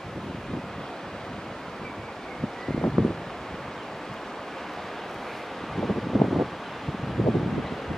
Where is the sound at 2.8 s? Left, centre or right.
Centre.